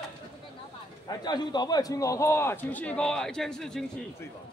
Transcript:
来，这收大尾1500块啊，1400块啊，1400 1400。